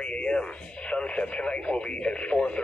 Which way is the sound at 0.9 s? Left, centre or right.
Left.